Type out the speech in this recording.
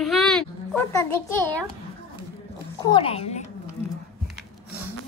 こうたできるよ。こうだよね。